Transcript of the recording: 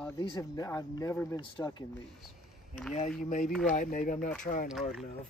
I've never been stuck in these. And yeah, you may be right. Maybe I'm not trying hard enough.